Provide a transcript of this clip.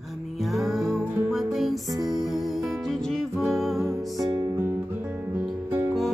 A minha alma tem sede de vós.